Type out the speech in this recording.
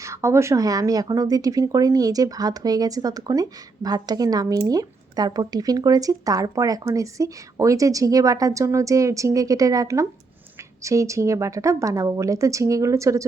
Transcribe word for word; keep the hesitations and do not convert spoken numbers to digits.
অবশ্য হ্যাঁ, আমি এখনও অবধি টিফিন করিনি, এই যে ভাত হয়ে গেছে ততক্ষণে ভাতটাকে নামিয়ে নিয়ে তারপর টিফিন করেছি। তারপর এখন এসেছি ওই যে ঝিঙে বাটার জন্য যে ঝিঙে কেটে রাখলাম, সেই ঝিঙে বাটাটা বানাবো বলে। তো ঝিঙেগুলো ছোটো।